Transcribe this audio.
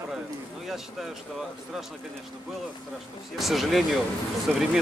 Но я считаю, что страшно, конечно, было, страшно всем. К сожалению, в современном